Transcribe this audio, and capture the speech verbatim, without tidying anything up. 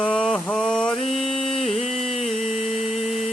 Hari.